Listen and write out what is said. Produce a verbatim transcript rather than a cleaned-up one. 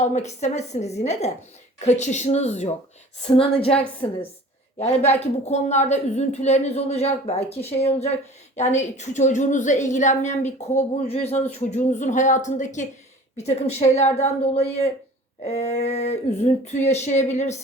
Almak istemezsiniz yine de kaçışınız yok. Sınanacaksınız. Yani belki bu konularda üzüntüleriniz olacak, belki şey olacak. Yani çocuğunuzla ilgilenmeyen bir kova burcuysanız çocuğunuzun hayatındaki bir takım şeylerden dolayı e, üzüntü yaşayabilirsiniz.